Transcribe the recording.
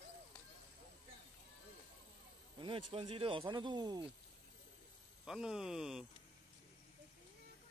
Mana chimpanzee dia? Oh, sana tu. Sana.